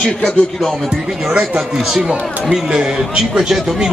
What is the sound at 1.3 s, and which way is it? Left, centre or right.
Speech, right.